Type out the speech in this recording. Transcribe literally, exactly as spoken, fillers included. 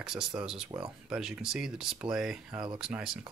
Access those as well. But as you can see, the display uh, looks nice and